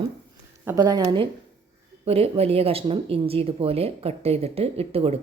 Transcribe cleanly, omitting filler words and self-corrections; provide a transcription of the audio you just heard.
അപ്പോൾ അതാ ഞാൻ ഒരു വലിയ കഷ്ണം ഇഞ്ചി ഇതുപോലെ കട്ട് ചെയ്തിട്ട് ഇട്ട് കൊടുക്കും.